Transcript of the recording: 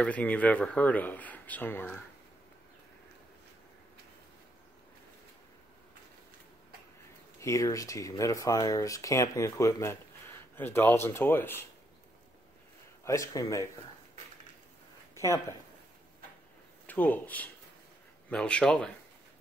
Everything you've ever heard of somewhere. Heaters, dehumidifiers, camping equipment. There's dolls and toys. Ice cream maker. Camping. Tools. Metal shelving.